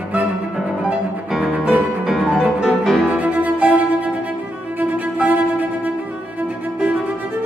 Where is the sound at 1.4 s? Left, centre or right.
Right.